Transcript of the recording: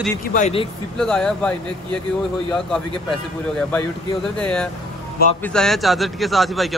तारीफ की भाई ने एक सिप लगाया, भाई ने किया कि ओए हो यार, कॉफ़ी के पैसे पूरे हो गए। भाई उठ के उधर गए हैं, वापस आए हैं चादर के साथ ही भाई।